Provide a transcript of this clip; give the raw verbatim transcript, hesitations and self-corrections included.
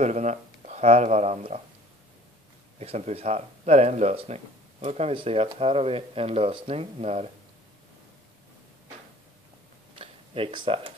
Kurvorna skär varandra. Exempelvis här. Där är en lösning. Och då kan vi se att här har vi en lösning när x är.